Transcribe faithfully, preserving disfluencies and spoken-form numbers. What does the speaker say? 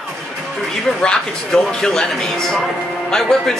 Dude, even rockets don't kill enemies. My weapons